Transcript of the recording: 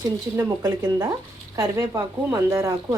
చిన్న చిన్న ముక్కల కింద కరివేపాకు, మందారాకు.